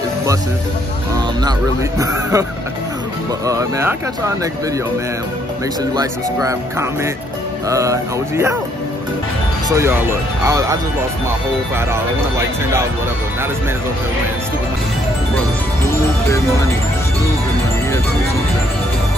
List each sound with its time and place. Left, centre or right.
1.1 s speech: centre
3.4 s speech: centre
5.9 s speech: centre
9.7 s speech: centre